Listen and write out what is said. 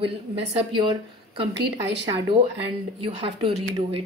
Will mess up your complete eyeshadow and you have to redo it.